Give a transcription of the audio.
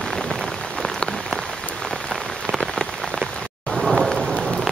(no speech)